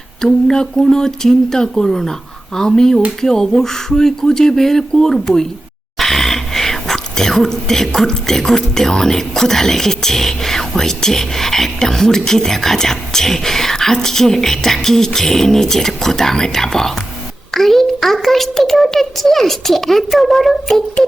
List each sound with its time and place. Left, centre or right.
0.2 s a child's voice: centre